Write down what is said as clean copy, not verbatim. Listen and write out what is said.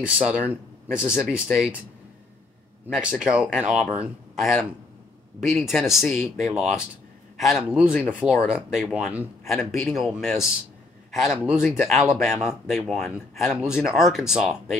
Southern, Mississippi State, Mexico, and Auburn. I had them beating Tennessee. They lost. Had them losing to Florida. They won. Had them beating Ole Miss. Had them losing to Alabama. They won. Had them losing to Arkansas. They